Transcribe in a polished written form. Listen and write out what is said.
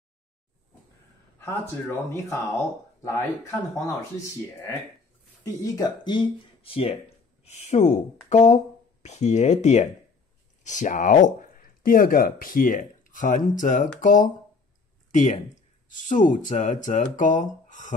哈子荣你好，来看黄老师写。第一个一写竖钩撇点小，第二个撇横折钩点竖折折钩。